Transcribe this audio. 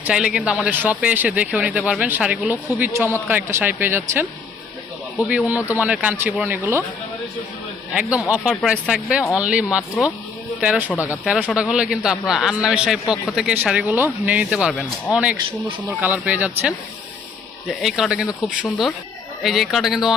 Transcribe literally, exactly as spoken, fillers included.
চাইলে কিন্তু আমাদের শপে এসে দেখেও নিতে পারবেন শাড়িগুলো। খুবই চমৎকার একটা শাড়ি পেয়ে যাচ্ছেন, খুবই উন্নত মানের কাঞ্চিপুরম এগুলো। একদম অফার প্রাইস থাকবে অনলি মাত্র তেরোশো টাকা। তেরোশো টাকা হলে কিন্তু আপনারা আন্নামি শাড়ির পক্ষ থেকে শাড়িগুলো নিয়ে নিতে পারবেন। অনেক সুন্দর সুন্দর কালার পেয়ে যাচ্ছেন। যে এই কালারটা কিন্তু খুব সুন্দর, এই যে এই কালারটা কিন্তু।